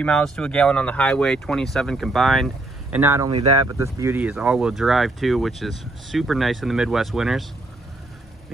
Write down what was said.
Miles to a gallon on the highway, 27 combined. And not only that, but this beauty is all-wheel drive too, which is super nice in the Midwest winters.